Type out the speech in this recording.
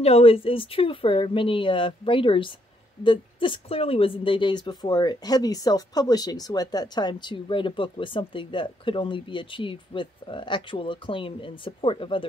Is true for many writers. That this clearly was in the days before heavy self-publishing, so at that time to write a book was something that could only be achieved with actual acclaim and support of other